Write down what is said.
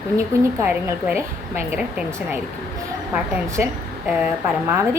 കുഞ്ഞു കുഞ്ഞു കാര്യങ്ങൾക്ക് വരെ ഭയങ്കര ടെൻഷനായിരിക്കും. അപ്പോൾ ആ ടെൻഷൻ പരമാവധി.